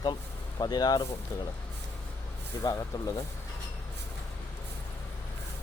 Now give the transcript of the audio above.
16 പോത്തുകൾ ഈ ഭാഗത്തുള്ളത്.